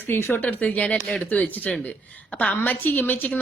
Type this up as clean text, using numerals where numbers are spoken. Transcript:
Screenshot എടുത്ത് ഞാൻ എല്ലാം എടുത്ത് വെച്ചിട്ടുണ്ട്. അപ്പൊ അമ്മച്ചി കിമ്മച്ചിക്ക്.